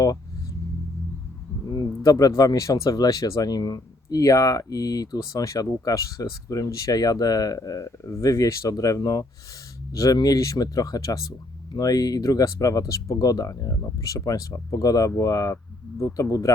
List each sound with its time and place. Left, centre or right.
2.0 s speech: left